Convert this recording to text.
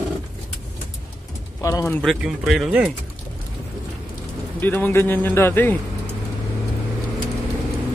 Parang handbrake yung preno niya eh. Hindi naman ganyan yan dati.